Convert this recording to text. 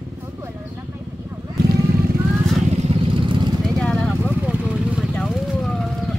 6 tuổi là năm nay phải đi học lớp. Bé ra là học lớp 1 rồi nhưng mà cháu.